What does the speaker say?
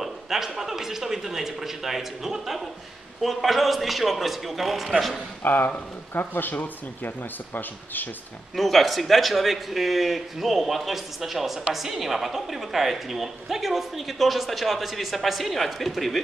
Так что потом, если что, в интернете прочитаете. Ну вот так вот. Вот, пожалуйста, еще вопросики, у кого спрашивают. А как ваши родственники относятся к вашим путешествиям? Ну, как всегда, человек к новому относится сначала с опасением, а потом привыкает к нему. Так и родственники тоже сначала относились с опасением, а теперь привыкли.